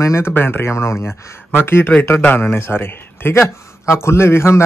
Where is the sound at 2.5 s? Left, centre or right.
Left.